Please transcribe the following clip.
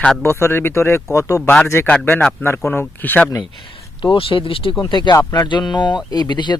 7 বছরের ভিতরে কতবার যে কাটবেন আপনার কোনো হিসাব নেই। তো সেই দৃষ্টিকোণ থেকে আপনার জন্য এই বিদেশি।